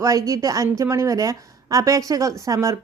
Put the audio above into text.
വൈകിട്ട് 5 മണി വരെ അപേക്ഷകൾ.